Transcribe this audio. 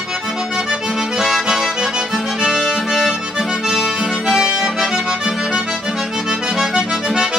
(no speech)